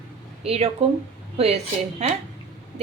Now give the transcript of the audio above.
এইরকম হয়েছে। হ্যাঁ।